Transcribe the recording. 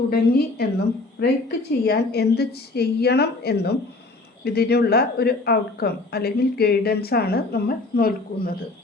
തുടങ്ങി എന്നും ബ്രേക്ക് ചെയ്യാൻ എന്ത് ചെയ്യണം എന്നും ഇതിനുള്ള ഒരു ഔട്ട്കം അല്ലെങ്കിൽ ഗൈഡൻസ് ആണ് നമ്മൾ നോക്കുന്നത്.